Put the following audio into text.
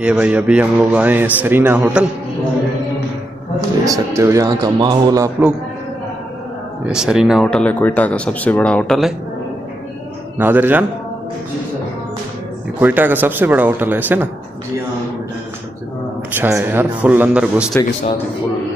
ये भाई अभी हम लोग आए हैं सरीना होटल, देख सकते हो यहाँ का माहौल आप लोग। ये सरीना होटल है, क्वेटा का सबसे बड़ा होटल है। नादिर जान, ये क्वेटा का सबसे बड़ा होटल है ऐसे ना? जी हाँ, अच्छा है यार, फुल अंदर घुसते के साथ ही फुल।